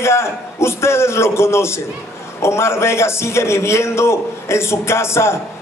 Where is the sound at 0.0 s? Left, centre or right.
Left.